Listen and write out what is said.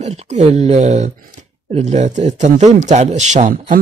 التنظيم تاع ال chaîne.